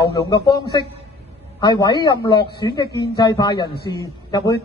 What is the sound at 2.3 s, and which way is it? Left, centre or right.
Speech, left.